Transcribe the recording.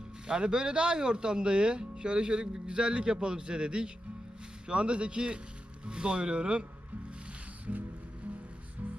Yani böyle daha iyi ortamdayı. Şöyle şöyle bir güzellik yapalım size dedik. Şu anda Zeki doyuruyorum.